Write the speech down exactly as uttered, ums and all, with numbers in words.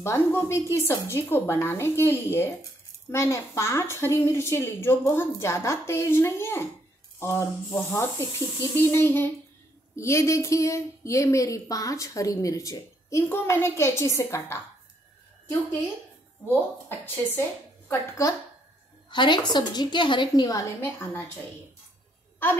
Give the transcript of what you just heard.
बंद गोभी की सब्जी को बनाने के लिए मैंने पांच हरी मिर्ची ली, जो बहुत ज़्यादा तेज नहीं है और बहुत फीकी भी नहीं है। ये देखिए, ये मेरी पांच हरी मिर्चें, इनको मैंने कैंची से काटा क्योंकि वो अच्छे से कटकर हर एक सब्जी के हर एक निवाले में आना चाहिए। अब।